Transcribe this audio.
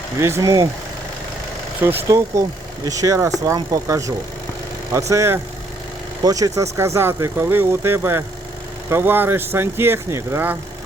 Візьму цю штуку і ще раз вам покажу. Оце хочеться сказати, коли у тебе товариш сантехнік, да,